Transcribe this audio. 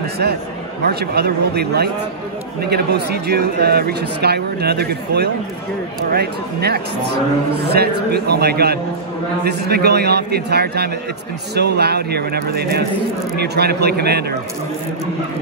Set. March of Otherworldly Light. Let me get a Boseiju reaches Skyward, another good foil. All right, next set. Oh my god. This has been going off the entire time. It's been so loud here whenever they announce when you're trying to play Commander.